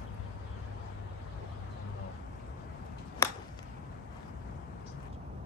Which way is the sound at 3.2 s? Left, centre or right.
Centre.